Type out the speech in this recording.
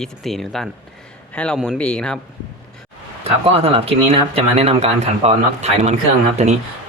24 นิวตัน ให้เราหมุนไปอีกนะครับ ครับก็สำหรับคลิปนี้นะครับจะมาแนะนำการขันปอนน็อตถ่ายน้ำมันเครื่องนะครับตัวนี้